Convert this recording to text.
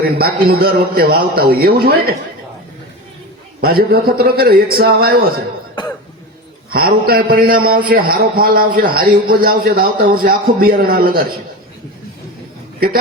બાકીનું દર વખતે વાવતા હોય એવું જ હોય ને. ભાજપે અખતરો કર્યો, એક સાવ આવ્યો છે, સારું કાંઈ પરિણામ આવશે, સારો ફાલ આવશે, સારી ઉપજ આવશે, તો આવતા વર્ષે આખું બિયારણ આ લગાડશે કે.